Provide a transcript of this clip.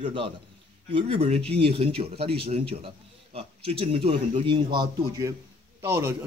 热闹的，因为日本人经营很久了，他历史很久了啊，所以这里面种了很多樱花、杜鹃。到了。